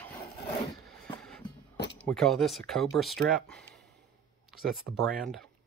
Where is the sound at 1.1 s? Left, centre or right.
Centre.